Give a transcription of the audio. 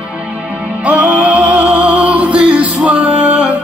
All this world.